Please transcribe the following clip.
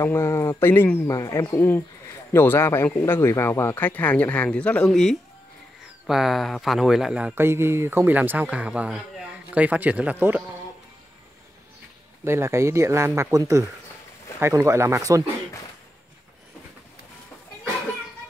Trong Tây Ninh mà em cũng nhổ ra và em cũng đã gửi vào, và khách hàng nhận hàng thì rất là ưng ý và phản hồi lại là cây không bị làm sao cả và cây phát triển rất là tốt ạ. Đây là cái địa lan mạc quân tử, hay còn gọi là mạc xuân.